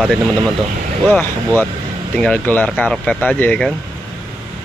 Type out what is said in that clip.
Teman-teman tuh. Wah, buat tinggal gelar karpet aja ya kan.